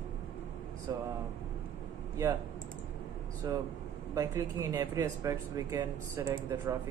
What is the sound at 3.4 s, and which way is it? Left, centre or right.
Speech, centre.